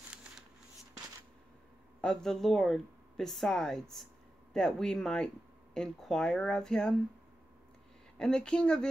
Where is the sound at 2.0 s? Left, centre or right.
Centre.